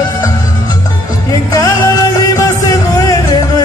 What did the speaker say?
Y en cada lágrima se muere.